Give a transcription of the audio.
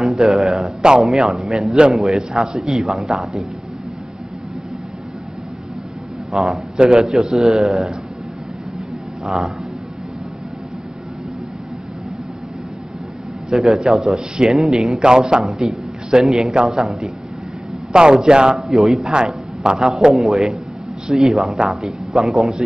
的道庙里面认为他是玉皇大帝。啊，这个就是啊，这个叫做玄灵高上帝，神灵高上帝。道家有一派把他奉为是玉皇大帝，关公是。